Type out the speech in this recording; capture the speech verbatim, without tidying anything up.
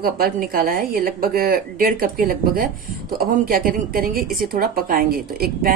का पल्प निकाला है, ये लगभग डेढ़ कप के लगभग है। तो अब हम क्या करेंगे, इसे थोड़ा पकाएंगे। तो एक पैन।